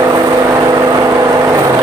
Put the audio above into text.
(no speech)